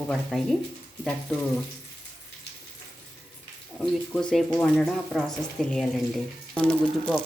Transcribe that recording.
పడతాయి. దట్ ఎక్కువసేపు వండడం ఆ ప్రాసెస్ తెలియాలండి. ఉన్న గుజ్జు.